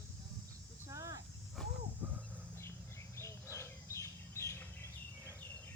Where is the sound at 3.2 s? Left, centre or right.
Left.